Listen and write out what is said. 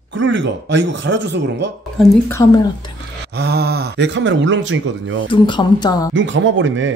그럴리가. 아, 이거 갈아줘서 그런가? 아니, 카메라 때문에. 아, 얘 카메라 울렁증 있거든요. 눈 감잖아. 눈 감아버리네.